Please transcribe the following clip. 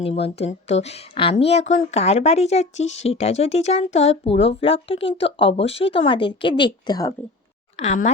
নিমন্ত্রণ। তো আমি এখন কার বাড়ি যাচ্ছি সেটা যদি জানতে হয় পুরো ব্লগটা কিন্তু অবশ্যই তোমাদেরকে দেখতে হবে। আমার।